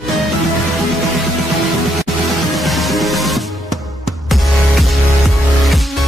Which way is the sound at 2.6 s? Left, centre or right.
Centre.